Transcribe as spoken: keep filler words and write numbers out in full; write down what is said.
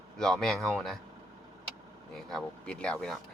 หล่อแม่งเฮานะ นี่ครับผมปิดแล้วพี่น้อง